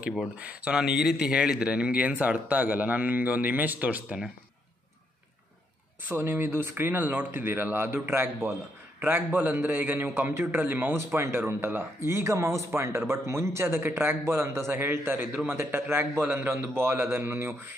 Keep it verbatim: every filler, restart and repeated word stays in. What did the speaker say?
Keyboard. So ನಾನು ಈ ರೀತಿ ಹೇಳಿದರೆ ನಿಮಗೆ ಏನು ಸಹ ಅರ್ಥ ಆಗಲ್ಲ. ನಾನು ನಿಮಗೆ ಒಂದು ಇಮೇಜ್ ತೋರಿಸ್ತೇನೆ. ಸೊ ನೀವು ಇದು ಸ್ಕ್ರೀನಲ್ಲಿ ನೋಡ್ತಿದ್ದೀರಲ್ಲ, ಅದು track ball. Track ball ಅಂದರೆ ಈಗ ನೀವು ಕಂಪ್ಯೂಟ್ರಲ್ಲಿ ಮೌಸ್ ಪಾಯಿಂಟರ್ ಉಂಟಲ್ಲ, ಈಗ mouse pointer, but ಮುಂಚೆ ಅದಕ್ಕೆ ಟ್ರ್ಯಾಕ್ ಬಾಲ್ ಅಂತ ಸಹ ಹೇಳ್ತಾ ಇದ್ರು. ಮತ್ತು ಟ್ರ್ಯಾಕ್ ಬಾಲ್ ಅಂದರೆ ಒಂದು ಬಾಲ್, ಅದನ್ನು ನೀವು